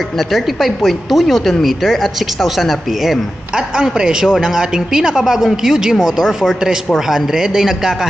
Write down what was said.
Na 35.2 Nm at 6,000 RPM. At ang presyo ng ating pinakabagong QJ Motor Fortress 400 ay nagkakahalaga